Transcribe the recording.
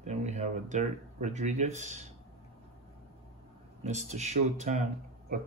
Then we have a Dereck Rodriguez, Mr. Showtime.